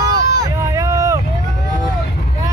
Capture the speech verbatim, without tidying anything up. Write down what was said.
Ayo, ayo.